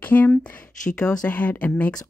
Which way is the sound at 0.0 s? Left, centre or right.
Left.